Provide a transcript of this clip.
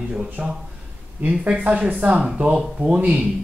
그렇죠? In fact, 사실상 the bony.